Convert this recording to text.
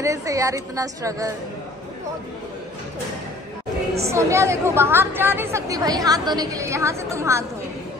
मेरे से यार इतना स्ट्रगल। सोनिया देखो बाहर जा नहीं सकती भाई हाथ धोने के लिए, यहाँ से तुम हाथ धो।